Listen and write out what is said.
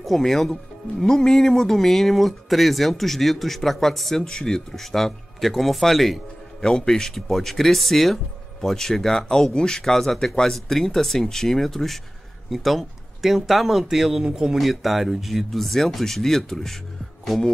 Recomendo, no mínimo do mínimo, 300 litros para 400 litros, tá? Porque, como eu falei, é um peixe que pode crescer, pode chegar, em alguns casos, até quase 30 centímetros. Então, tentar mantê-lo num comunitário de 200 litros, como